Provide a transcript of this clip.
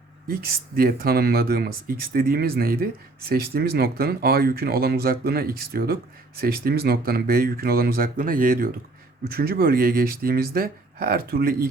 X diye tanımladığımız, X dediğimiz neydi? Seçtiğimiz noktanın A yüküne olan uzaklığına X diyorduk. Seçtiğimiz noktanın B yüküne olan uzaklığına Y diyorduk. Üçüncü bölgeye geçtiğimizde her türlü.